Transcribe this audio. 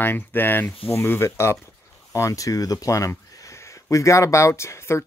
Then we'll move it up onto the plenum. We've got about 13.